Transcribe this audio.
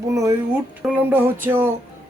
হয়ে উঠ। প্রবলেমটা হচ্ছে ও।